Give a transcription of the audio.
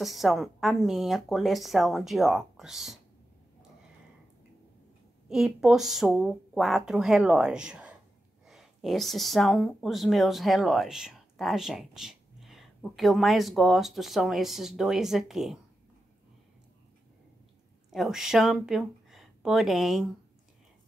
São a minha coleção de óculos. E possuo 4 relógios. Esses são os meus relógios, tá, gente? O que eu mais gosto são esses dois aqui. É o Champion, porém,